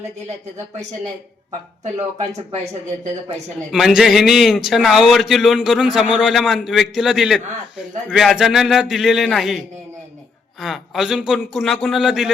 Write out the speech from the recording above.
दिलं त्याचा पैसे नाही, फक्त लोकांचे पैसे दे, त्याचे पैसे नाही. म्हणजे ह्यांनी यांच्या नावावरती लोन करून समोरवाल्या व्यक्तीला दिलेत? हा, त्यांना. व्याजानं दिलेले नाही? नाही नाही नाही. हा, अजून कोण कुणा कुणाला दिले?